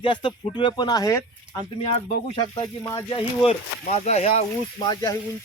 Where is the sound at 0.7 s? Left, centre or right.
Left.